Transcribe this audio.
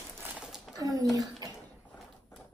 أنا وياك.